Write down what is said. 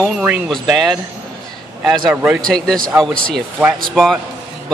Hone ring was bad. As I rotate this, I would see a flat spot.